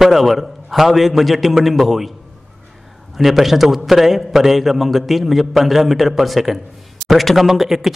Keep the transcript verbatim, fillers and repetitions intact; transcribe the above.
Per hour हा वेग म्हणजे टिंबटिंब होय. आणि या प्रश्नाचं उत्तर आहे पर्याय क्रमांक तीन, म्हणजे पंधरा metre per second. प्रश्न क्रमांक एक्केचाळीस.